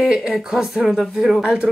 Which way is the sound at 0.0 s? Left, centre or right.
Centre.